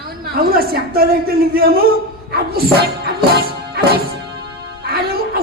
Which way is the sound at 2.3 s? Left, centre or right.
Right.